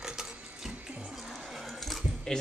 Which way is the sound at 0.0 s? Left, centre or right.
Centre.